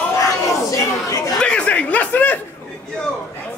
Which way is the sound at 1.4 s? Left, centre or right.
Centre.